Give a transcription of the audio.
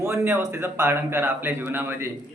मौन्य अवस्थेचं पालन करा आपल्या जीवनामध्ये.